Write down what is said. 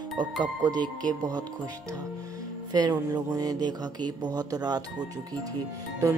और कप को देख के बहुत खुश था। फिर उन लोगों ने देखा कि बहुत रात हो चुकी थी, तो उन